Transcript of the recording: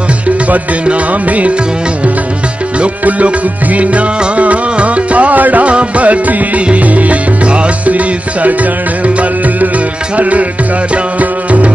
بدنامی توں، لک لک گھناں آڑاں ٻدھی، آسی سڄݨ ول گھر کݙاں۔